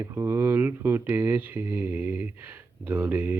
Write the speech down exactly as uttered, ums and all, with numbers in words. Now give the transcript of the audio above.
ফুল ফুটেছে দোলে।